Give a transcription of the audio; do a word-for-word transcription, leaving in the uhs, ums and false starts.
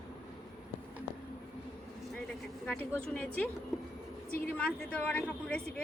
এই দেখেন গাঠি কচু নিয়েছি। চিংড়ি মাছ দিয়ে তো অনেক রকম রেসিপি।